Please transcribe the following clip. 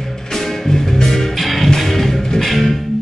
(no speech)